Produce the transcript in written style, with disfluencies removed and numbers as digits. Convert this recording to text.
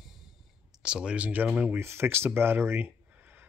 So ladies and gentlemen, we fixed the battery.